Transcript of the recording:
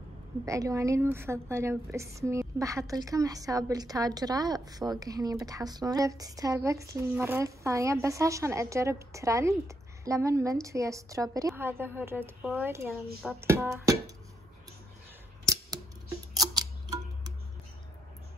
بألواني المفضلة وباسمي. بحط لكم حساب التاجرة فوق هني بتحصلون. جبت ستاربكس للمرة الثانية بس عشان أجرب trend lemon mint ويا strawberry. هذا هو الريد بول، يلا نبطله.